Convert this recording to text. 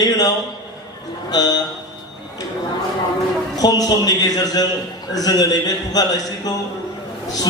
उनाव खम समनि गेजेरजों जोङो नैबे खुगा लाइसिखौ।